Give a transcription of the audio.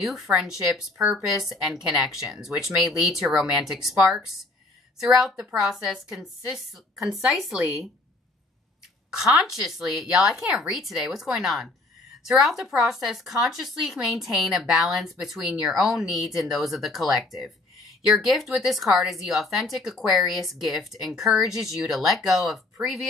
New friendships, purpose, and connections, which may lead to romantic sparks. Throughout the process, concisely, consciously, y'all, I can't read today. What's going on? Throughout the process, consciously maintain a balance between your own needs and those of the collective. Your gift with this card is the authentic Aquarius gift, encourages you to let go of previous